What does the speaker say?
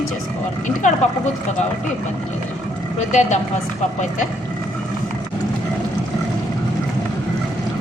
చేసుకోవాలి. ఇంటికాడ పప్పు గుత్తుతో కాబట్టి ఇబ్బంది లేదు. రుద్దేద్దాం ఫస్ట్ పప్పు అయితే.